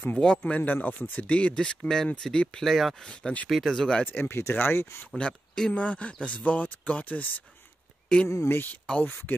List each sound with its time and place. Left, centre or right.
0.1 s speech: centre
0.4 s speech: left
1.3 s speech: centre
2.6 s speech: centre
3.1 s speech: centre
3.4 s speech: centre
3.7 s speech: centre
4.0 s speech: left
5.1 s speech: centre
8.1 s speech: centre
8.5 s speech: left